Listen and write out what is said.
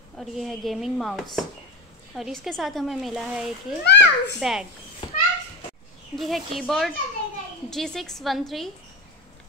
और ये है गेमिंग माउस और इसके साथ हमें मिला है एक ये बैग। ये है कीबोर्ड G613।